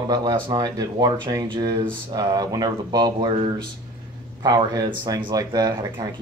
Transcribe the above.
About last night, did water changes, went over the bubblers, power heads, things like that, how to kind of keep